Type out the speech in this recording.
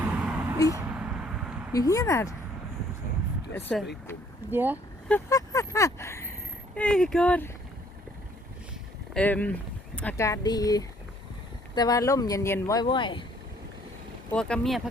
You hear that? Just sleeping. Yeah. Hey God. อากาศดี แต่ว่าลมเย็นๆว่อยๆผัวกับเมียพา